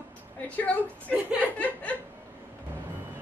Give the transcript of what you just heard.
I choked.